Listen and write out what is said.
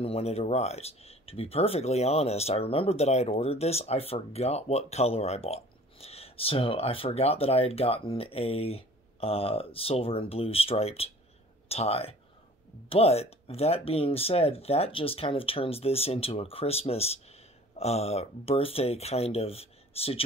When it arrives. To be perfectly honest, I remembered that I had ordered this. I forgot what color I bought. So I forgot that I had gotten a silver and blue striped tie. But that being said, that just kind of turns this into a Christmas birthday kind of situation.